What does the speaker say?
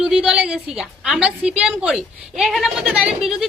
বিরোধী দলে গেছি গা, আমরা সিপিএম করি, এখানের মধ্যে দাঁড়িয়ে বিরোধী।